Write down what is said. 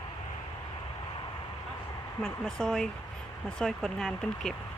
มาซอยคนงานเพิ่นเก็บ